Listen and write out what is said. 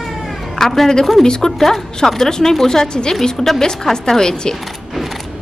আপনারা দেখুন, বিস্কুটটা শব্দটা শুনেই বোঝা যাচ্ছে যে বিস্কুটটা বেশ খাস্তা হয়েছে।